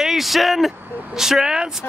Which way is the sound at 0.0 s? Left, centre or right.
Centre.